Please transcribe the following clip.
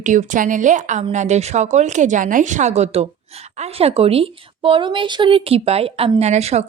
YouTube চ্যানেলে আপনাদের সকলকে জানাই স্বাগত। আশা করি পরমেশ্বরের কৃপায় আপনারা সকল।